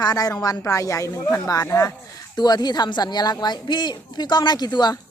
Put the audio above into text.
ได้รางวัลปลาใหญ่1,000 บาทนะคะ ตัวที่ทำสัญลักษณ์ไว้ พี่ก้องได้กี่ตัว?